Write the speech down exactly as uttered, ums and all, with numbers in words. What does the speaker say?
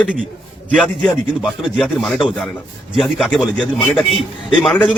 ঠিকই জিহাদি জিহাদি, কিন্তু বাস্তবে জিহাদির মানেটাও জানে না। জিহাদি কাকে বলে, জিহাদির মানেটা কি, এই মানেটা যদি।